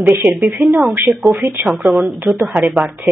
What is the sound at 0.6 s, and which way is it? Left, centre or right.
Speech, centre.